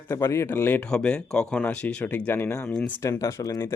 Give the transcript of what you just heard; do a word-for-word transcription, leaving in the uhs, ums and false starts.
পারি, এটা লেট হবে, কখন আসি সঠিক জানি না, আমি ইনস্ট্যান্ট আসলে নিতে।